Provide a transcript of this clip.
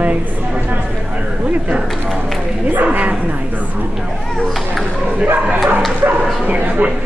Legs. Look at that. Isn't that nice?